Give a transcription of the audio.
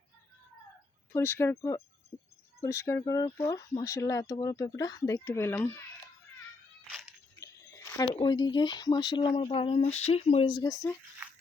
পরিষ্কার করার পর মাশাআল্লাহ এত বড় পেঁপেটা দেখতে পেলাম। আর ওইদিকে মাশাআল্লাহ আমার 12 মাসি মরিচ গেছে।